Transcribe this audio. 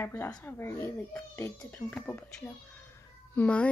That's not very like big to some people, but you know. My